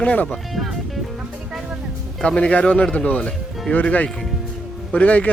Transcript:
അപ്പം കമ്പനിക്കാർ വന്ന് എടുത്തിട്ട് പോലെ ഈ ഒരു കൈക്ക്.